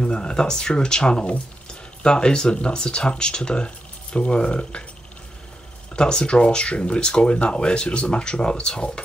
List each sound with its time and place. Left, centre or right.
0.0 s speech: left
5.9 s speech: left